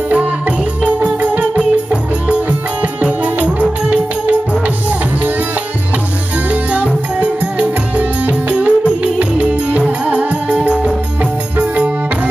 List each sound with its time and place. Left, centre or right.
0.8 s music: right
3.0 s music: right
6.7 s music: right